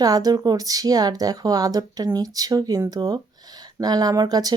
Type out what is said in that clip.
আদর করছি, আর দেখো আদরটা নিচ্ছেও কিন্তু, নাহলে আমার কাছে।